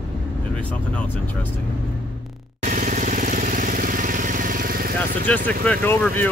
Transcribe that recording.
It'll be something else interesting. Yeah, so just a quick overview